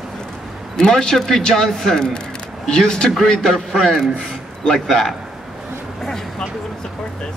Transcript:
Marsha P. Johnson used to greet their friends like that. Probably wouldn't support this.